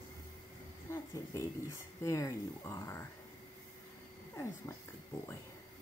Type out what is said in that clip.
That's it, babies. There you are. There's my good boy.